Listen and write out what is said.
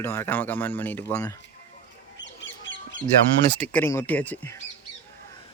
மறக்காமல் கமெண்ட் பண்ணிட்டு போங்க. ஜம்முன்னு ஸ்டிக்கரிங் ஒட்டியாச்சு.